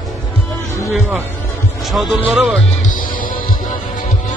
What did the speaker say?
Şuraya bak. Çadırlara bak.